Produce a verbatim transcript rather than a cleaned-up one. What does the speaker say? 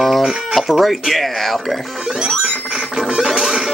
On upper right? Yeah, okay.